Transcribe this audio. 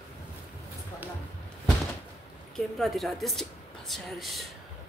ཀེམ་ར་འདི་ར་དེ་ཅིག་ཕར་བཞག་རེད།